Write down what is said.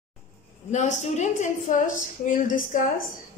Now students, in first we'll discuss